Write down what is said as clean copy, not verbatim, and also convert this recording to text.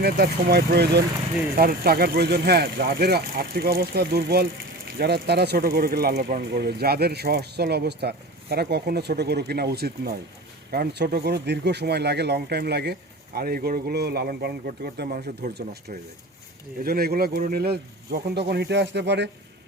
তার সময় প্রয়োজন, তার টাকার প্রয়োজন। হ্যাঁ, যাদের আর্থিক অবস্থা দুর্বল যারা, তারা ছোট গরুকে লালন পালন করবে। যাদের সচ্ছল অবস্থা তারা কখনো ছোট গরু কেনা উচিত নয়, কারণ ছোট গরু দীর্ঘ সময় লাগে, লং টাইম লাগে। আর এই গরুগুলো লালন পালন করতে করতে মানুষের ধৈর্য নষ্ট হয়ে যায়। এই জন্য এগুলো গরু নিলে যখন তখন হিটে আসতে পারে।